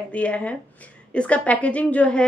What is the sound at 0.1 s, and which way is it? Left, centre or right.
A woman's voice, left.